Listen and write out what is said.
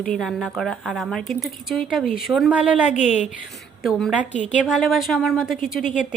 রান্না করা। আর আমার কিন্তু খিচুড়িটা ভীষণ ভালো লাগে। তোমরা কে কে ভালোবাসো আমার মতো খিচুড়ি খেতে?